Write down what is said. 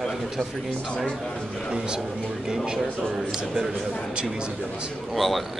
Having a tougher game tonight and being sort of more game sharp, or is it better to have two easy days? Well,